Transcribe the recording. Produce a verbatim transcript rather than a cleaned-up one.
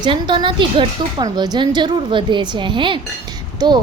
વજન તો નથી ઘટતું, પણ વજન જરૂર વધે છે, હે. તો.